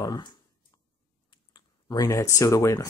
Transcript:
Marina had sealed away in the